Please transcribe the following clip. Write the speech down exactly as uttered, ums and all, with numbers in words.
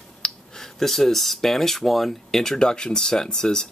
This is Spanish one, Introduction Sentences.